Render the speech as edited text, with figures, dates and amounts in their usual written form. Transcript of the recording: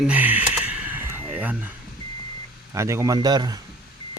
Ayan. Ating commander.